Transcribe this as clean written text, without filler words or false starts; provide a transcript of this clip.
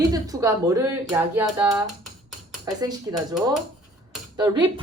Lead to가 뭐를 야기하다, 발생시키다죠. The ripple.